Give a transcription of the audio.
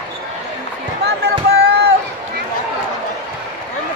Come on, Middleborough!